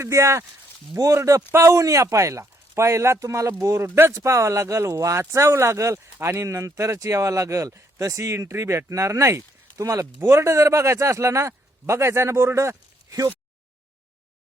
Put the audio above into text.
द्या, बोर्ड पाहून या. पहिला पहिला तुम्हाला बोर्डच पाहावं लागल, वाचावं लागल आणि नंतरच यावं लागल. तशी एंट्री भेटणार नाही तुम्हाला. बोर्ड जर बघायचा असला ना, बघायचा ना बोर्ड ह्यो.